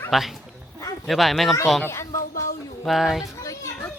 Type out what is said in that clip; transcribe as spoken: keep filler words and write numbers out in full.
ไป บ๊ายบายแม่กำปอง อันเบาๆอยู่ บาย เคยกินก็